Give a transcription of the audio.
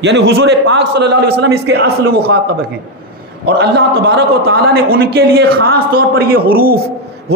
यानी हुज़ूर पाक सल्लल्लाहु अलैहि वसल्लम इसके असल मुखातब हैं और अल्लाह तबारक व तआला ने उनके लिए ख़ास तौर पर ये हुरूफ।